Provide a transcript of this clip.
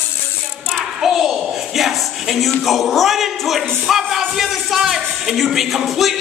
There'd be a black hole, yes, and you'd go right into it and pop out the other side, and you'd be completely